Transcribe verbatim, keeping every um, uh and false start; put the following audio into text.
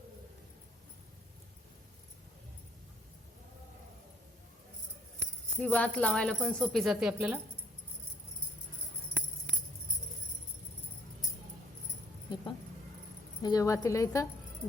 ही वात लावायला पण सोपी जाते आपल्याला. हे पहा, ह्याच्या वातीला इथं.